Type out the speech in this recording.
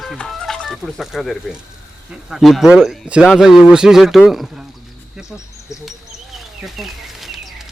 ఇప్పుడు చక్కగా సరిపోయింది. ఈ పూల సిద్ధాంతం ఈ ఉసిరి చెట్టు. చెప్పు చెప్పు.